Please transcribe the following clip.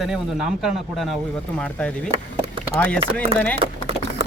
ಒಂದು ನಾಮಕರಣ ಕೂಡ ನಾವು ಇವತ್ತು ಮಾಡ್ತಾ ಇದ್ದೀವಿ. ಆ ಹೆಸರಿನಿಂದನೇ.